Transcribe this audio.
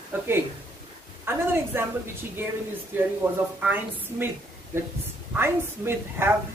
Okay, another example which he gave in his theory was of ironsmith. That ironsmith have